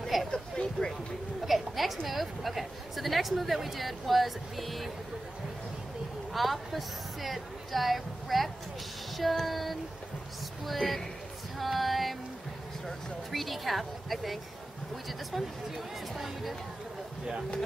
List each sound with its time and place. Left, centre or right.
0.0 s vehicle: centre
0.3 s vehicle: centre
1.4 s a sound: centre
2.0 s a woman's voice: centre
6.3 s a woman's voice: centre
10.8 s speech: centre
11.5 s female singing: centre
12.8 s a woman's voice: centre